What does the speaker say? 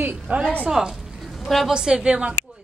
Olha só, pra você ver uma coisa.